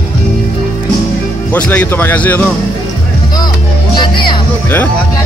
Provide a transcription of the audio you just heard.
Πώς λέγεται το μαγαζί εδώ; Εδώ, Πλατεία. Ε;